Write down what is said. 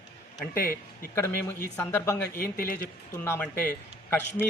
అంటే ఇక్కడ మేము ఈ సందర్భంగా ఏం తెలియజెప్తున్నామంటే, కశ్మీర్.